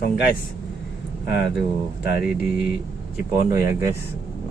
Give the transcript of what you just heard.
Guys. Aduh, tadi di Cipondoh ya guys.